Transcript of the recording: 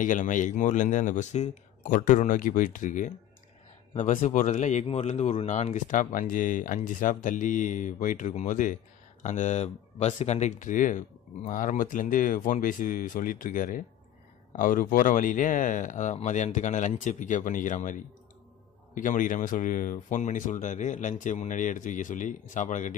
சனிக்கிழமை எக்மோர்லேருந்து அந்த பஸ்ஸு கொரட்டூர் நோக்கி போயிட்டுருக்கு. அந்த பஸ்ஸு போகிறதுல எக்மோர்லேருந்து ஒரு 4 ஸ்டாப் 5 ஸ்டாப் தள்ளி போயிட்டுருக்கும்போது அந்த பஸ்ஸு கண்டக்டரு ஆரம்பத்துலேருந்து ஃபோன் பேசி சொல்லிகிட்ருக்காரு. அவர் போகிற வழியிலே அதான் மதியானத்துக்கான லஞ்சை பிக்கப் பண்ணிக்கிற மாதிரி சொல்லி ஃபோன் பண்ணி சொல்கிறாரு. லஞ்சை முன்னாடியே எடுத்து வைக்க சொல்லி சாப்பாடை கட்டி.